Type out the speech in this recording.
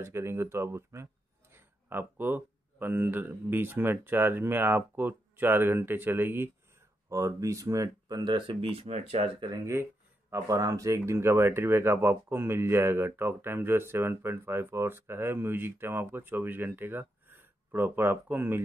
करेंगे तो आप उसमें आपको 15-20 मिनट चार्ज में आपको 4 घंटे चलेगी और 20 मिनट, 15 से 20 मिनट चार्ज करेंगे आप आराम से एक दिन का बैटरी बैकअप आपको मिल जाएगा। टॉक टाइम जो है 7.5 आवर्स का है। म्यूजिक टाइम आपको 24 घंटे का प्रॉपर आपको मिल।